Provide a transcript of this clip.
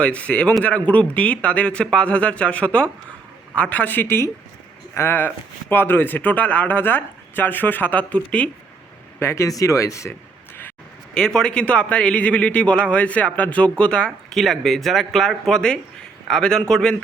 রয়েছে এবং যারা গ্রুপ ডি তাদের হচ্ছে 5488টি পদ রয়েছে। টোটাল 8477টি ভ্যাকেন্সি রয়েছে। এরপরে কিন্তু আপনার এলিজিবিলিটি বলা হয়েছে, আপনার যোগ্যতা কী লাগবে। যারা ক্লার্ক পদে আবেদন করবেন।